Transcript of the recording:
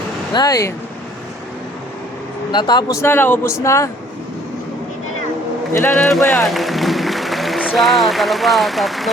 Nay, natapos na, naubos na. Ilan na ba yan? Isa, dalawa, tatlo.